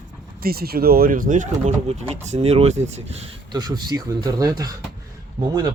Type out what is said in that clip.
1000 доларів знижка може бути від ціни розниці, то що всіх в інтернетах. Бо ми на